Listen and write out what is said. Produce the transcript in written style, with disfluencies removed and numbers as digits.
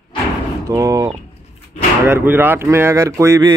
तो अगर गुजरात में अगर कोई भी।